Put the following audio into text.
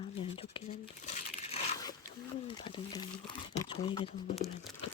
마음이 안 좋긴 한데 선물을 받은 게 아니고 제가 저에게 선물을 한 느낌.